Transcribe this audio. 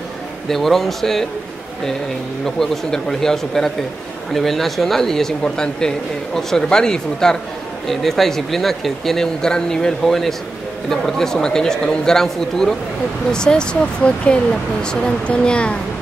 De bronce en los Juegos Intercolegiados Supérate a nivel nacional, y es importante observar y disfrutar de esta disciplina que tiene un gran nivel, jóvenes deportistas tumaqueños con un gran futuro. El proceso fue que la profesora Antonia